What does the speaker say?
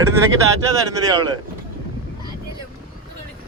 എടി, നിനക്ക് ടാറ്റ തരുന്നില്ലേ അവള്?